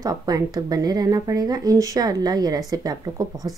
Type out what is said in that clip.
तो आपको एंड तक बने रहना पड़ेगा। इंशाअल्लाह ये रेसिपी आप लोग को बहुत।